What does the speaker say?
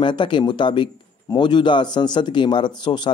मेहता के मुताबिक मौजूदा संसद की इमारत 100 साल।